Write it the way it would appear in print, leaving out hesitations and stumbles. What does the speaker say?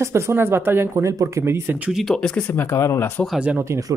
Muchas personas batallan con él porque me dicen, Chuyito, es que se me acabaron las hojas, ya no tiene flores.